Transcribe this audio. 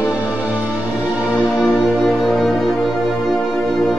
(no speech)